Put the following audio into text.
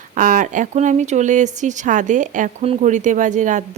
আর এখন আমি চলে এসেছি ছাদে। এখন ঘড়িতে বাজে রাত।